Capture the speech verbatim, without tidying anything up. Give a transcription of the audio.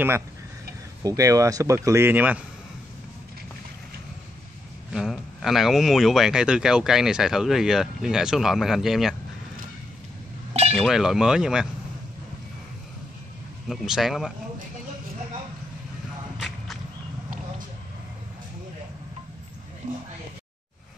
Nha anh. Phủ keo super clear nha anh. Đó. Anh nào có muốn mua nhũ vàng hai mươi tư k ok này xài thử thì liên hệ số điện thoại màn hình cho em nha. Nhũ này loại mới nha anh. Nó cũng sáng lắm á.